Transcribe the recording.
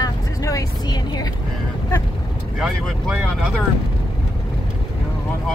There's no AC in here. And the audio would play on other, you know, on